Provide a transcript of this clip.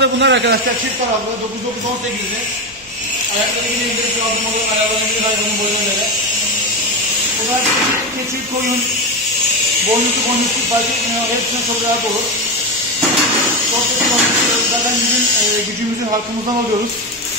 Bunlar arkadaşlar çift taraflı 9-9-18'li. Ayakları yine indirip kaldırmalı, ayarlanabilir hayvanın boyuna göre. Bunlar keçi, koyun, boynuzu boynuzsuz fark etmiyor. Hepsine çok rahat olur. Çok da kullanışlı. Zaten bizim gücümüzü halkımızdan alıyoruz.